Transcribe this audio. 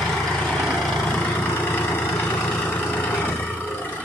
(no speech)